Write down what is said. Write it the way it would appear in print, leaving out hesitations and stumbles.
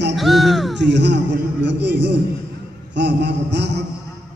ครูมี 4-5 คนเหลือเกื้อเพิ่มข้ามากับพระครับ